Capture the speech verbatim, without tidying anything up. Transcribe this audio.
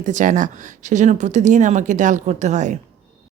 চায় না, সেজন্য প্রতিদিন আমাকে ডাল করতে হয়।